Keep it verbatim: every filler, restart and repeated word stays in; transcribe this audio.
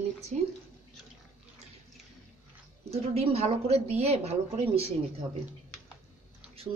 নিচ্ছি। দুটো ডিম ভালো করে দিয়ে ভালো করে মিশিয়ে নিতে হবে।